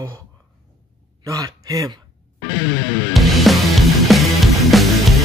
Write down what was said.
Not him.